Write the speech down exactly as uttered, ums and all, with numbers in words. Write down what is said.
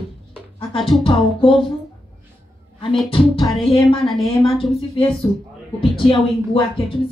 Akatupa wokovu, ametupa rehema na neema. Tumsifu Yesu kupitia wingu wake. Tumsifu.